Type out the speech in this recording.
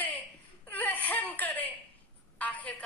रहम करें। आखिरकार।